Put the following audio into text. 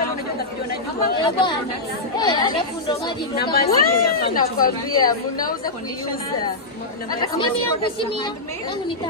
Eh, bwana. Eh, alafu ndo maji ndo kama Nakwambia mnauza kuiuza. Mimi yangu si 100, yangu ni.